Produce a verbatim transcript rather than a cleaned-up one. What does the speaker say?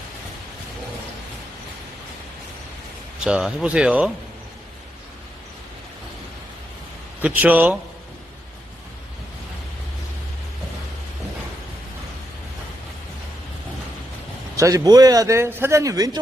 자, 해보세요. 그쵸? 자, 이제 뭐 해야 돼? 사장님 왼쪽.